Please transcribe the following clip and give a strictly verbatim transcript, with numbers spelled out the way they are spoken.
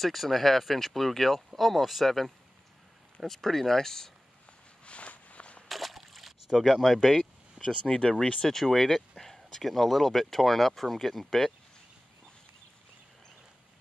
Six and a half inch bluegill, almost seven. That's pretty nice. Still got my bait, just need to resituate it. It's getting a little bit torn up from getting bit.